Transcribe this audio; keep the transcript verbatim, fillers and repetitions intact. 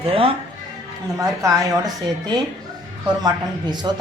இந்த மாதிரி காயோடு சேர்த்து ஒரு மட்டன் பீஸோ.